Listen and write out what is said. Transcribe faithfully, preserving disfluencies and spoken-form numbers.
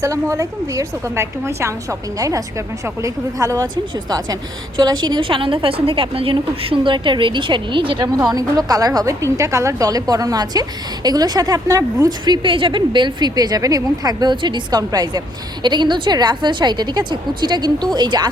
আসসালামু আলাইকুম viewers, welcome back to my channel Shopping Guide. আজকে আপনারা সকলেই খুবই ভালো আছেন, সুস্থ আছেন। চলে আসি নিউ সানন্দা ফ্যাশন থেকে আপনার জন্য খুব সুন্দর একটা রেডি শাড়ি নিয়ে, যেটার মধ্যে অনেকগুলো কালার হবে। তিনটা কালার ডলে পরানো আছে। এগুলোর সাথে আপনারা ব্রুচ ফ্রি পেয়ে যাবেন, বেল্ট ফ্রি পেয়ে যাবেন এবং থাকবে হচ্ছে ডিসকাউন্ট প্রাইসে। এটা কিন্তু হচ্ছে র্যাফেল শাড়িটা, ঠিক আছে? কুচিটা কিন্তু এই যে।